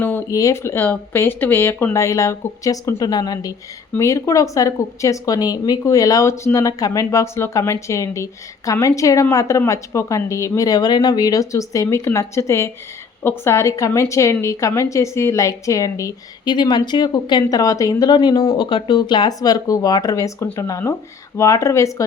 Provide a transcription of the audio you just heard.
ఏ paste వేయకుండా ఇలా cook చేసుకుంటున్నానండి. మీరు కూడా ఒకసారి కుక్ చేసుకొని మీకు ఎలా వచ్చిందో నాకు కమెంట్ బాక్స్లో కమెంట్ చేయండి. కమెంట్ చేయడం మాత్రం మర్చిపోకండి. మీరు ఎవరైనా వీడియోస్ చూస్తే మీకు నచ్చితే ఒకసారి కమెంట్ చేయండి. కమెంట్ చేసి లైక్ చేయండి. ఇది మంచిగా కుక్ అయిన తర్వాత ఇందులో నేను ఒక 2 గ్లాస్ వరకు వాటర్ వేసుకుంటున్నాను. వాటర్ వేసుకొని.